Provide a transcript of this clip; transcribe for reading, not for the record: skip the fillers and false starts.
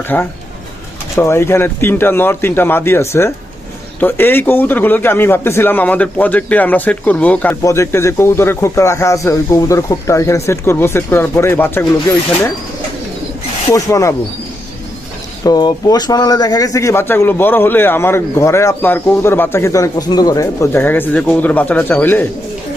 রাখা। তো এইখানে তিনটা নর তিনটা মাদি আছে। তো এই কবুতরগুলোকে আমি ভাবতেছিলাম আমাদের প্রজেক্টে আমরা সেট করব। কার প্রজেক্টে যে কবুতরের খোপটা রাখা আছে ওই কবুতরের খোপটা এখানে সেট করব। সেট করার পরে এই বাচ্চাগুলোকে ওইখানে পোষ বানাবো। তো পোষ বানালে দেখা গেছে কি বাচ্চাগুলো বড় হলে আমার ঘরে আপনার কবুতরের বাচ্চা খেতে অনেক পছন্দ করে। তো দেখা গেছে যে কবুতরের বাচ্চা টাচ্চা হলে